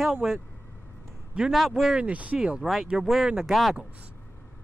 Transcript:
Helmet, you're not wearing the shield, right? You're wearing the goggles.